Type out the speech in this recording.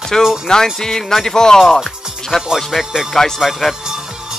To 1994. Ich rap euch weg, der Geistweit Rap.